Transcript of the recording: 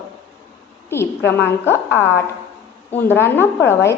टीप क्रमांक 8, उंदरांना पळवायचं.